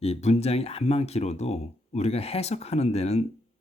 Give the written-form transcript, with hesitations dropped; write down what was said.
이 문장이 암만 길어도 우리가 해석하는 데는